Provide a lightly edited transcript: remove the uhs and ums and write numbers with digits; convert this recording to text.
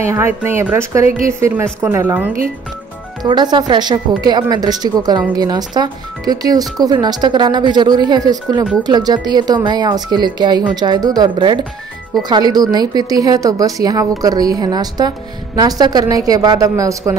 यहाँ इतने ये ब्रश करेगी, फिर मैं इसको नहलाऊंगी। थोड़ा सा फ्रेश अप होके अब मैं दृष्टि को कराऊंगी नाश्ता, क्योंकि उसको फिर नाश्ता कराना भी ज़रूरी है, फिर स्कूल में भूख लग जाती है। तो मैं यहाँ उसके लेके आई हूँ चाय दूध और ब्रेड। वो खाली दूध नहीं पीती है, तो बस यहाँ वो कर रही है नाश्ता। नाश्ता करने के बाद अब मैं उसको